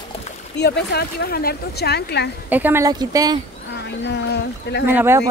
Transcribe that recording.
Y yo pensaba que ibas a andar tus chanclas. Es que me las quité. Ay, no. Te las Me las voy a